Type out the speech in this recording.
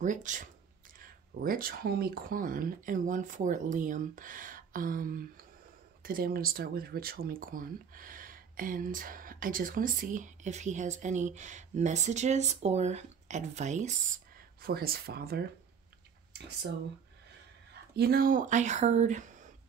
Rich Homie Quan, and one for Liam. Today I'm going to start with Rich Homie Quan, and I just want to see if he has any messages or advice for his father. So, you know, I heard